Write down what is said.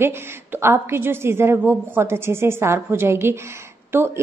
तो आपकी जो सीजर है वो बहुत अच्छे से शार्प हो जाएगी। तो।